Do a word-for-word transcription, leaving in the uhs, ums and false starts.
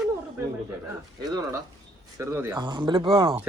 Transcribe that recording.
ഏത് വേണോടാ? ചെറുത് മതിയാ? ആമ്പിലിപ്പോ വേണോ?